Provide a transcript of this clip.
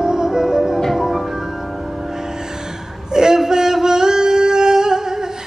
If ever.